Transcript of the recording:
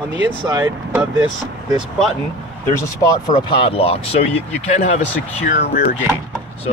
On the inside of this button, there's a spot for a padlock, so you can have a secure rear gate.